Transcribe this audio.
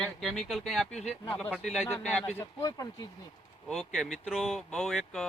Chemical કંઈ આપ્યું છે? મતલબ ના, બસ. ના, ફર્ટિલાઇઝર કંઈ આપ્યું છે? સર, કોઈ પણ ચીજ નહીં. ઓકે મિત્રો, બહુ એક.